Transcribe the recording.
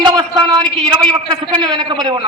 రెండవ స్థానానికి 21 సెకండ్లు వెనకబడి ఉన్నారు.